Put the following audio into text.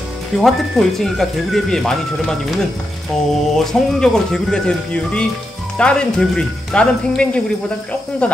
그리고 화투포 올챙이가 개구리에 비해 많이 저렴한 이유는 성공적으로 개구리가 된 비율이 다른 팩맨 개구리보다 조금 더